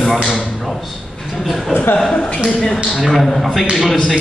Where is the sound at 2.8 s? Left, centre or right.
Centre.